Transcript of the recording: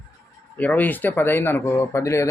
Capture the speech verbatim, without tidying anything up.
ఇరవై ఇస్తే పది అయింది అనుకో, పది లేదా.